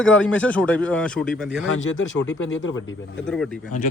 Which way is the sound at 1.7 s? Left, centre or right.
Left.